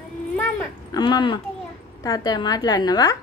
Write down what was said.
అమ్మమ్మ తాతయ్య మాట్లాడినావా?